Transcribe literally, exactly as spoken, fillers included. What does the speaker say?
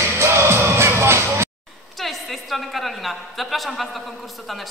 Cześć, z tej strony Karolina. Zapraszam Was do konkursu tanecznego.